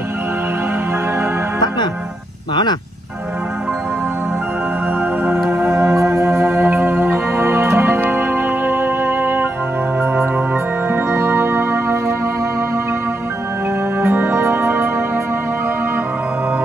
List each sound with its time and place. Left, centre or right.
5.5 s music: right
11.1 s music: right
14.0 s music: right
14.7 s music: right